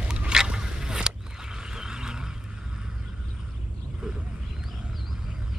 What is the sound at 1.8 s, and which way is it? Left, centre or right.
Vehicle, centre.